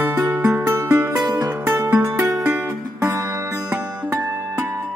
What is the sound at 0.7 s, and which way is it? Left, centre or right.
Music, right.